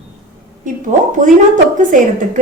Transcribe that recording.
இப்போது புதினா தொக்கு செய்கிறதுக்கு